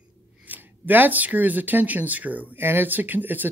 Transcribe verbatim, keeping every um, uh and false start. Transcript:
That screw is a tension screw, and it's a, it's a